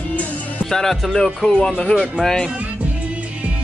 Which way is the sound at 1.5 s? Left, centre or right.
Centre.